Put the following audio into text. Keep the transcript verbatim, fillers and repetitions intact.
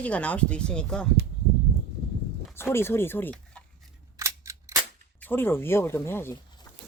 소리가 나올 수도 있으니까 소리 소리 소리 소리로 위협을 좀 해야지.